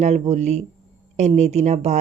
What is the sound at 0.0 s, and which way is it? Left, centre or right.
Speech, right.